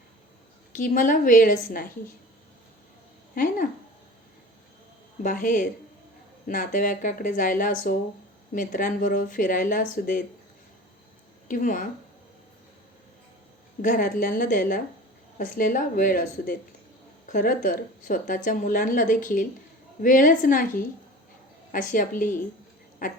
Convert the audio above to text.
की मला वेळच नाही, है ना? बाहेर नातेवाईकाकडे जायला असो, मित्रांबरोबर फिरायला असू देत किंवा घरातल्यांना द्यायला असलेला वेळ असू देत, खरं तर स्वतःच्या मुलांना देखील वेळच नाही अशी आपली.